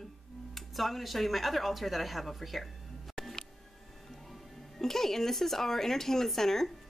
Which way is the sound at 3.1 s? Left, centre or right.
Centre.